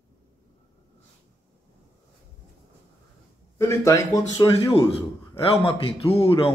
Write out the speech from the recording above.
Ele está em condições de uso. É uma pintura,